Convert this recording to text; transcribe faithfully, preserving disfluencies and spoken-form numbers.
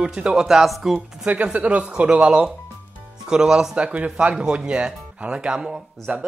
Určitou otázku. Celkem se to dost shodovalo. Shodovalo se to jakože fakt hodně. Ale kámo, zabil.